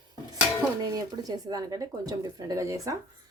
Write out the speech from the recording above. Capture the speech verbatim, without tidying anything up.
So నేను ఎప్పుడు చేసేదానికంటే కొంచెం డిఫరెంట్గా చేసా.